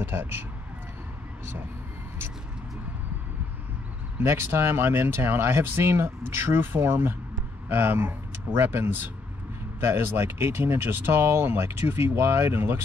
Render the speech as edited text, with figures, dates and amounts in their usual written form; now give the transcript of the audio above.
The touch. So next time I'm in town, I have seen True Form Repens that is like 18 inches tall and like 2 feet wide and looks